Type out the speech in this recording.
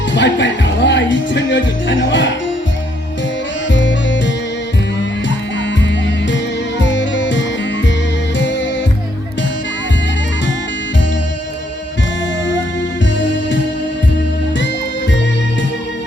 빨빨 나와. 이천 여주 다 나와.